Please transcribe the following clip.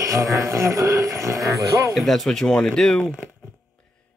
If that's what you want to do.